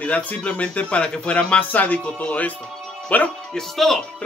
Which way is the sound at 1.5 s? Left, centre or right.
Left.